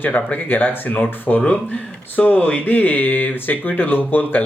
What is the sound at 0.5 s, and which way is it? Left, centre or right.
Speech, left.